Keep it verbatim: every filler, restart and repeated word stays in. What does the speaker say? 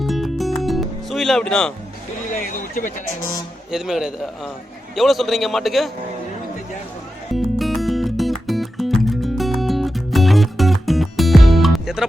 சூயிலாம் எப்படிண்ணா? எதுவுமே கிடையாது. ஆ, எவ்வளோ சொல்கிறீங்க மாட்டுக்கு? எத்தனை?